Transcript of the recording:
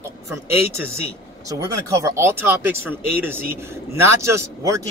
from A to Z. So we're going to cover all topics from A to Z, not just working.